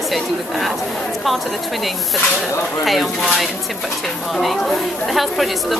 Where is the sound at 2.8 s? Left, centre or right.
Centre.